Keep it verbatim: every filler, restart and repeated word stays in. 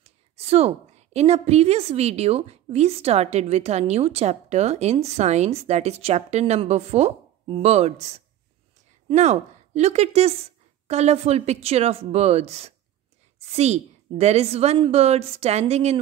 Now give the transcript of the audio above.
So, in a previous video, we started with a new chapter in science, that is chapter number four, birds. Now, look at this colorful picture of birds. See, there is one bird standing in